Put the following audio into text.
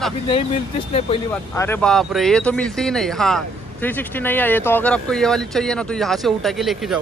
अभी नहीं मिलतीच नहीं, पहली बात. अरे बाप रे, ये तो मिलती ही नहीं. हाँ, 360 नहीं है ये तो. अगर आपको ये वाली चाहिए ना, तो यहाँ से उठा के लेके जाओ.